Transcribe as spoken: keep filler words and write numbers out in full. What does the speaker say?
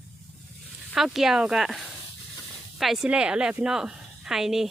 เฮาเกี่ยวกะ ไก่สิแล้วแหละพี่น้องไห้นี่